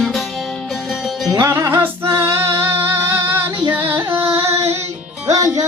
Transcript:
Ana hastaneye ben.